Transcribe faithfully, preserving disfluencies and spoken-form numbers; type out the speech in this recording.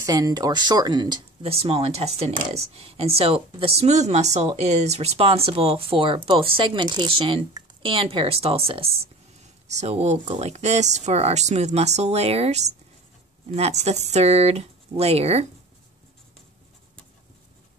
Lengthened or shortened the small intestine is. And so the smooth muscle is responsible for both segmentation and peristalsis. So we'll go like this for our smooth muscle layers, and that's the third layer.